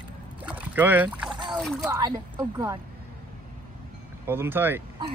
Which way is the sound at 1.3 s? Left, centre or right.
Centre.